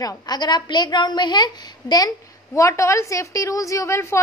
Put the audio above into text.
अगर आप play ground में हैं then what all safety rules you will follow.